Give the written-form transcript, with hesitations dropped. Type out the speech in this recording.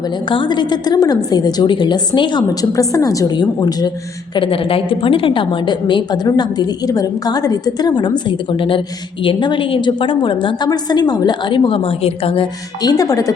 காதலித்து திருமணம் செய்த ஜோடிகளில் ஸ்னேகா மற்றும் பிரசன்னா ஜோடியும் ஒன்று. கடந்த 2012ஆம் ஆண்டு மே 11ஆம் தேதி இருவரும் காதலித்து திருமணம் செய்து கொண்டனர். என்ன வழி என்ற படம் மூலம் தான் தமிழ் சினிமாவில் அறிமுகமாகி இருக்காங்க. இந்த படத்தை